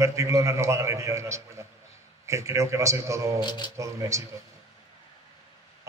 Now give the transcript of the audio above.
Convertirlo en la nueva galería de la escuela, que creo que va a ser todo un éxito.